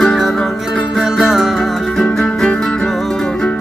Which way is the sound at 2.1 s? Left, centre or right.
Centre.